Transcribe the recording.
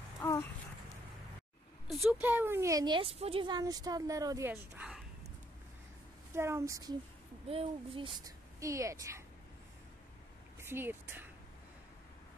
O. Zupełnie niespodziewany Stadler odjeżdża. Żeromski był gwizd i jedzie. Flirt.